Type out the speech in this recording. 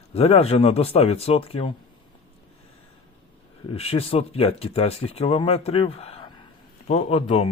Заряджено до 100%. 605 китайських кілометрів по одометру.